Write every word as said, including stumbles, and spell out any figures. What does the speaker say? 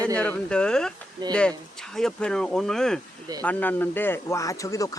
여러분들. 네. 네, 저 옆에는 오늘 네. 만났는데 와, 저기도.